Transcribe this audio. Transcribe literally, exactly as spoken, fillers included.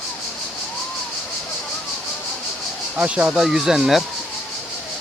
Aşağıda yüzenler.